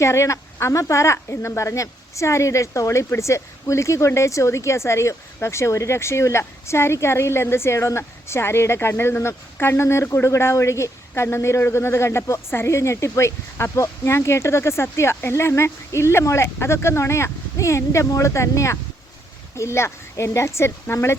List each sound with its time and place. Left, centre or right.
0.0 s speech: left